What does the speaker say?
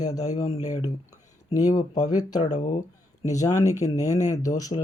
దైవం లేడు. నీవు పవిత్రుడవు. నిజానికి నేనే దోషుల.